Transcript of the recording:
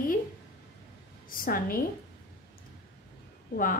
Sunny 1.